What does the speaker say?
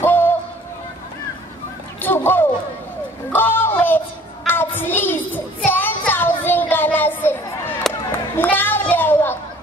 Go with at least 10,000 Ghana cedis. Now there were.